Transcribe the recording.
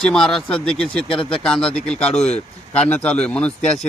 महाराष्ट्रात देखील शेतकऱ्याचा कांदा देखील काढणं चालू आहे. म्हणून त्या.